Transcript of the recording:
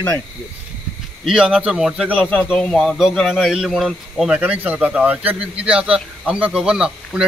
ही हांगासर मोटरसायकल आसा, तो दोग जाण हांगा येयल्ले म्हणून हो मॅकॅनीक सांगता. हाचेर बी कितें आसा आमकां खबर ना, पूण.